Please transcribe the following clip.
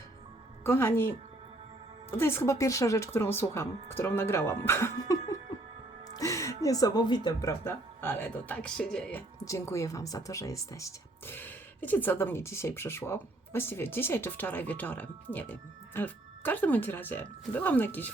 Kochani, to jest chyba pierwsza rzecz, którą słucham, którą nagrałam. Niesamowite, prawda? Ale to tak się dzieje. Dziękuję Wam za to, że jesteście. Wiecie, co do mnie dzisiaj przyszło? Właściwie dzisiaj czy wczoraj wieczorem, nie wiem. Ale w każdym bądź razie byłam na jakiejś